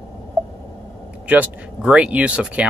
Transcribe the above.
Just great use of camera.